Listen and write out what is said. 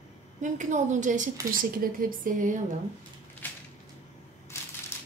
Mümkün olduğunca eşit bir şekilde tepsiye yayalım.